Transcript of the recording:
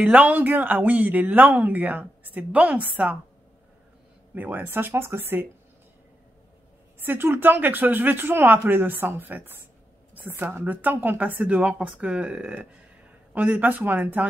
Les langues, ah oui, les langues, c'était bon ça. Mais ouais, ça je pense que c'est tout le temps quelque chose. Je vais toujours me rappeler de ça en fait. C'est ça, le temps qu'on passait dehors parce que on n'était pas souvent à l'intérieur.